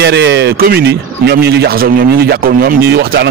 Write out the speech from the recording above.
Gérer communes yi, ñoom ñi ngi jaxasoo, ñoom ñi ngi jàkkoo, ñoom ñi ngi waxtaan.